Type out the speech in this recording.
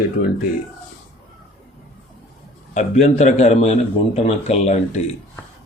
అటువంటి అభ్యంతరకరమైన గుంటనక్కల్లాంటి.